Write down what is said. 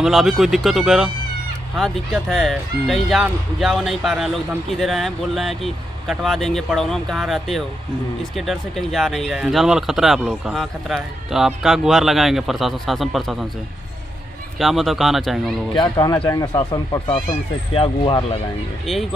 मतलब अभी कोई दिक्कत वगैरह? हाँ दिक्कत है, कहीं जाओ नहीं पा रहे हैं लोग, धमकी दे रहे हैं, बोल रहे हैं कि कटवा देंगे, पड़ौना में कहाँ रहते हो, इसके डर से कहीं जा नहीं रहे हैं। जान वाला खतरा है आप लोगों का? हाँ खतरा है। तो आप क्या गुहार लगाएंगे प्रशासन, शासन प्रशासन से, क्या मतलब कहना चाहेंगे उन लोगों से? क्या कहना चाहेंगे शासन प्रशासन से, क्या गुहार लगाएंगे? यही।